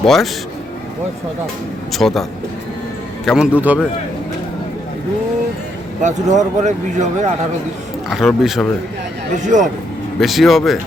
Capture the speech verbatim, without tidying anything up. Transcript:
বয়স? ছ দাঁত। কেমন দুধ হবে? দুধ বাছুর হওয়ার পরে বিশ হবে, আঠারো বিশ। আঠারো বিশ হবে। বেশি হবে। বেশি হবে।